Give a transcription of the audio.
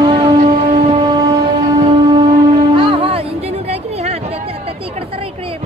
हा, इंजिन आहे की नाही? हा, त्याच्या इकडे सर, इकडे.